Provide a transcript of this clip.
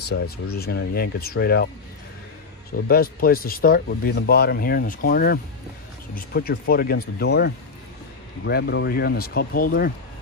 Side, so we're just gonna yank it straight out. So the best place to start would be in the bottom here in this corner. So just put your foot against the door, grab it over here on this cup holder.